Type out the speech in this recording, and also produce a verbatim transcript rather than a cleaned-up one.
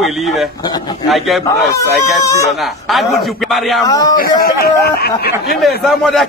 Iwe. I get breast, I get you na. Agụ jikwa kparịa mụ. Ị na-eza mother.